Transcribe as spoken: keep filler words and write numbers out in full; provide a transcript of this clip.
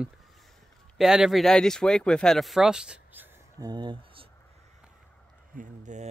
About every day this week we've had a frost. Uh, and uh,